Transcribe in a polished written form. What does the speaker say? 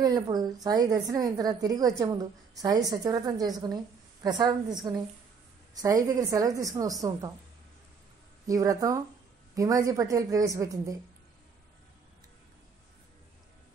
వెళ్ళినప్పుడు సాయి దర్శనం అయిన తర్వాత తిరిగి వచ్చే ముందు సాయి సత్యవ్రతం చేసుకుని ప్రసాదం తీసుకుని సాయి దగ్గర సెలవు తీసుకుని వస్తూ ఉంటాం. ఈ వ్రతం భీమాజీ పటేల్ ప్రవేశపెట్టింది.